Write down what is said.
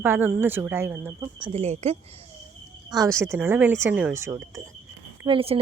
അപ്പോൾ അതൊന്ന് ചൂടായി വന്നപ്പം അതിലേക്ക് ആവശ്യത്തിനുള്ള വെളിച്ചെണ്ണ ഒഴിച്ചു കൊടുത്ത്. വെളിച്ചെണ്ണ.